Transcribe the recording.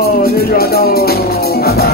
Nyɛyiwaladɔŋŋ.